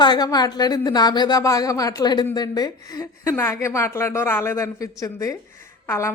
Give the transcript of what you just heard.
బాగా మాట్లాడింది, నా మీద బాగా మాట్లాడిందండి. నాకే మాట్లాడడం రాలేదనిపించింది. అలా.